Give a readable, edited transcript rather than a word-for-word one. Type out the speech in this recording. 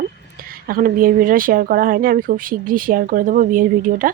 এখনও বিয়ের ভিডিওটা শেয়ার করা হয়নি, আমি খুব শীঘ্রই শেয়ার করে দেবো বিয়ের ভিডিওটা।